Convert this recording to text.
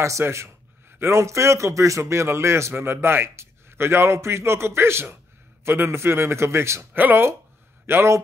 Bisexual. They don't feel conviction of being a lesbian, a dyke. Because y'all don't preach no conviction for them to feel any conviction. Hello? Y'all don't.